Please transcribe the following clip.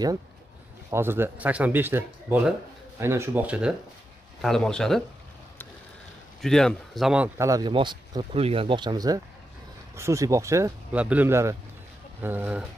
Hozirda 85 ta bola aynan shu bog'chada ta'lim olishadi. Juda ham zamon talabiga mos qilib qurilgan bog'chamiz, xususiy bog'cha va bilimlari.